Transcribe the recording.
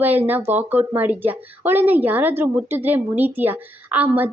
ನ ವಾಕೌಟ್ ಮಾಡಿದ್ಯಾ? ಅವಳನ್ನು ಯಾರಾದರೂ ಮುಟ್ಟಿದ್ರೆ ಮುನಿತೀಯ. ಆ.